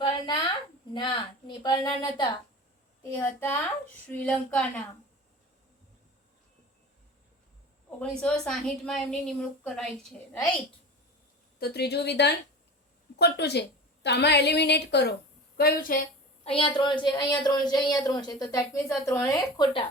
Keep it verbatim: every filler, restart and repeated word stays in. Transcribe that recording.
નેપાળના? ના, નેપાળના નતા, તે હતા શ્રીલંકાના. ઓગણીસો સાહીઠમાં એમની નિમણૂક કરાઈ છે, રાઈટ? તો ત્રીજું વિધાન ખોટું છે. તો આમાં એલિમિનેટ કરો. કયું છે? અહીંયા ત્રણ છે, અહીંયા ત્રણ છે, અહીંયા ત્રણ છે, તો that means આ ત્રણે ખોટા.